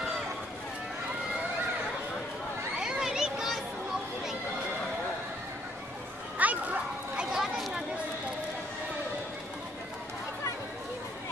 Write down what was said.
I already got snowflake. I got another snowflake.